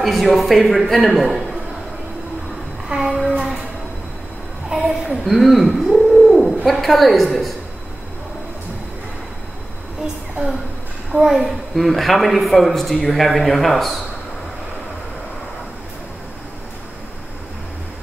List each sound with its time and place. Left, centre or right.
0.0 s a woman's voice: centre
2.9 s child singing: centre
4.6 s a woman's voice: centre
5.2 s speech: centre
11.1 s a woman's voice: centre